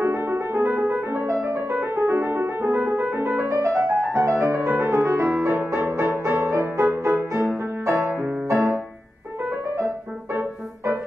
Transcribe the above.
(no speech)